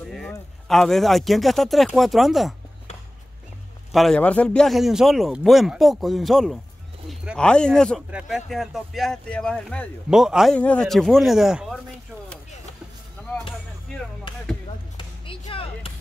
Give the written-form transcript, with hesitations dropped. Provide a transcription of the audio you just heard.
A veces, hay quien que hasta 3, 4 anda. Para llevarse el viaje de un solo, buen poco de un solo. Hay en eso. Tres bestias en dos viajes te llevas el medio. Vos, hay en esas chifurnias de... Por favor, Mincho, no me vas a mentir, no sé si... Mincho.